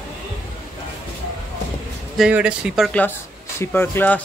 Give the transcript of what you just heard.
যাই হোক, এটা sleeper class. Sleeper class.